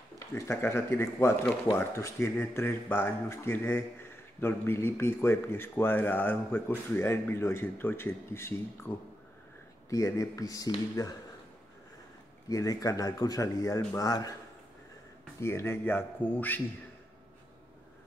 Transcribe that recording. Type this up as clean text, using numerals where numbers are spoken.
Esta casa tiene 4 cuartos, tiene 3 baños, tiene 2000 y pico de pies cuadrados, fue construida en 1985, tiene piscina, tiene canal con salida al mar, tiene jacuzzi.